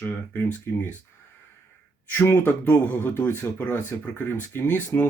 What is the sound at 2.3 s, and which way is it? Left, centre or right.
Speech, left.